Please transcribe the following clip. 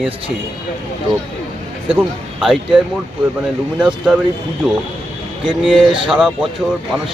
এসছি। তো দেখুন, আইটিআই মোড় মানে লুমিনাস ক্লাবের এই পুজোকে নিয়ে সারা বছর মানুষ।